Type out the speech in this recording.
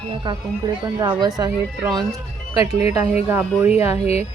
या काकूंकडे पण रावस आहे, प्रॉन्स कटलेट आहे, गाबोळी आहे.